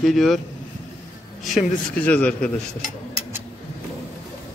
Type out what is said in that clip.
Geliyor. Şimdi sıkacağız arkadaşlar.